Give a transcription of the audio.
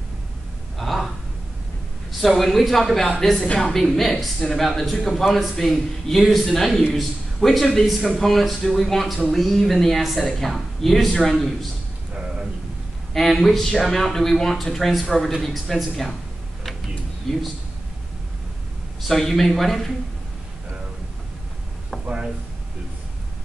Ah. So when we talk about this account being mixed and about the two components being used and unused, which of these components do we want to leave in the asset account? Used or unused? Unused. And which amount do we want to transfer over to the expense account? Used. Used. So you made what entry? Supplies is.